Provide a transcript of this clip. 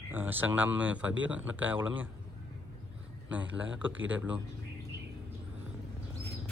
Sang năm phải biết nó cao lắm nha. Này, lá cực kỳ đẹp luôn.